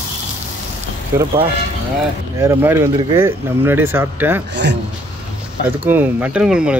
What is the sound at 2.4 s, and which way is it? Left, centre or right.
Speech, centre.